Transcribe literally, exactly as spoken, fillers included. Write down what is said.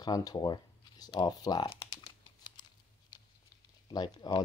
contour. It's all flat, like all.